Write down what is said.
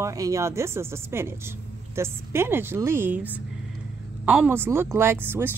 And y'all, this is the spinach. The spinach leaves almost look like Swiss.